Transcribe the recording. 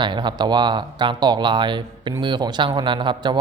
ไหนนะครับ แต่ว่าการตอกลายเป็นมือของช่างคนนั้นนะครับ จะ